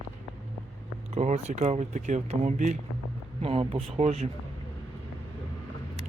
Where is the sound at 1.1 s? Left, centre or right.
Right.